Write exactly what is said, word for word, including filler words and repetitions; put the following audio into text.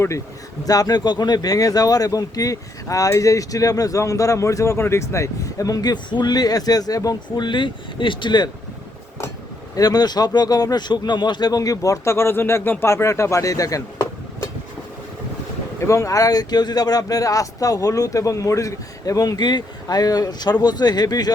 Body, যা আপনি কখনোই ভেঙে যাওয়ার এবং কি এই যে স্টিলে আপনার জং ধরা মরিচ হওয়ার কোনো রিস্ক নাই, এবং কি ফুললি এসএস এবং ফুললি স্টিলের। এর মধ্যে সব রকম আপনার শুকনো মশলা এবং কি ভর্তা করার জন্য একদম পারফেক্ট একটা বাড়িয়ে দেখেন। এবং আর কেউ যদি আবার আপনার আস্তা হলুদ এবং মরিচ এবং কি সর্বোচ্চ হেভি।